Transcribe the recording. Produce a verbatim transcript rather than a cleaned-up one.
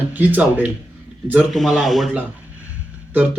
नक्कीच आवडेल. जर तुम्हाला आवडला तर.